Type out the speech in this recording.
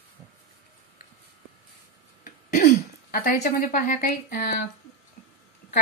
आता याच्यामध्ये पहा काही.